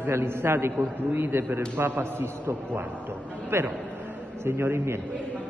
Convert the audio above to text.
Realizzate y costruite per il Papa Sisto IV. Però, signori miei,